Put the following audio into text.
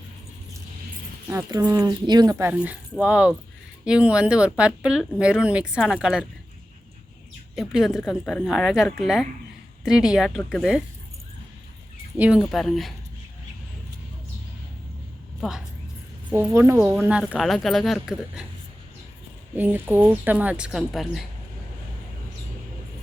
அப்புறம் இவங்க பாருங்கள், வாவ், இவங்க வந்து ஒரு purple maroon mix ஆன கலர். எப்படி வந்திருக்காங்க பாருங்கள், அழகாக இருக்குல்ல? 3D art இருக்குது. இவங்க பாருங்கள், பா ஒவ்வொன்றும் ஒவ்வொன்றா இருக்குது, அழகழகாக இருக்குது. இங்கே கூட்டமாக வச்சுருக்காங்க பாருங்கள்.